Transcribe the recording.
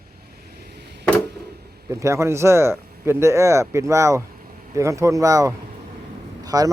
เปลี่ยนแผงคอนเดนเซอร์ เปลี่ยนไดเออร์ เปลี่ยนวาล์ว เปลี่ยนคอนโทรลวาล์ว ถ่ายน้ำมัน